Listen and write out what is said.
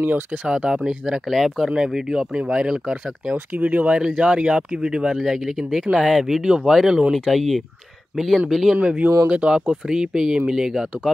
है, उसके साथ आपने इसी तरह कोलैब करना है, वीडियो अपनी वायरल कर सकते हैं। उसकी वीडियो वायरल जा रही है, आपकी वीडियो वायरल जाएगी, लेकिन देखना है वीडियो वायरल होनी चाहिए। मिलियन बिलियन में व्यू होंगे तो आपको फ्री पे ये मिलेगा। तो।